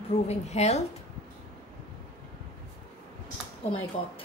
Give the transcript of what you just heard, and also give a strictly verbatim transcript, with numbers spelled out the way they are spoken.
Improving health. Oh my God.